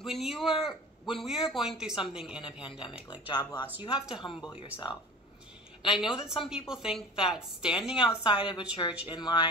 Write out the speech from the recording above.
When we are going through something in a pandemic, like job loss, you have to humble yourself. And I know that some people think that standing outside of a church in line